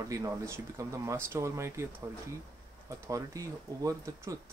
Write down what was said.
Godly knowledge, you become the master, almighty authority, authority over the truth.